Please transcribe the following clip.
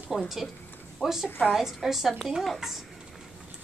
Disappointed or surprised or something else?